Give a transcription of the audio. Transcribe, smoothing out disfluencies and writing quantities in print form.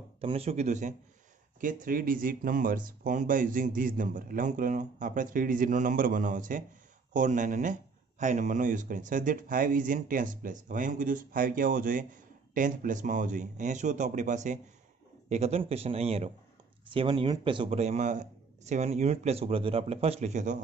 તમને શું કીધું છે કે three digit numbers formed by using this number. એટલે શું કરવાનું? આપણે થ્રી ડિજિટનો નંબર બનાવવો છે 4, 9 અને 5 નંબરનો યુઝ કરીને, such that 5 is in tens place. હવે હું કીધું 5 ક્યાં આવવો જોઈએ? ટેન્થ પ્લેસમાં આવવો જોઈએ. અહીંયા શું હતું આપણી પાસે? એક હતો ને ક્વેશ્ચન અહીંયા રહ્યો, 7 યુનિટ પ્લેસ ઉપર, એમાં 7 યુનિટ પ્લેસ ઉપર હતો, તો આપણે ફર્સ્ટ લખ્યો હતો.